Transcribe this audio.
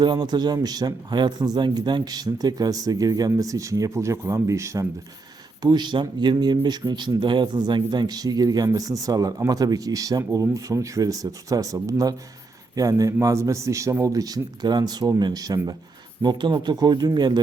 Anlatacağım işlem hayatınızdan giden kişinin tekrar size geri gelmesi için yapılacak olan bir işlemdir. Bu işlem 20-25 gün içinde hayatınızdan giden kişiyi geri gelmesini sağlar. Ama tabii ki işlem olumlu sonuç verirse, tutarsa, bunlar yani malzemesiz işlem olduğu için garantisi olmayan işlemler. Nokta nokta koyduğum yerlere